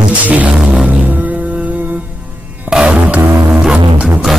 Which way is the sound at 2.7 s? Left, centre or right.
Right.